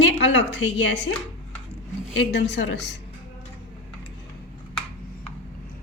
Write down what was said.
અલગ થઈ ગયા છે, એકદમ સરસ.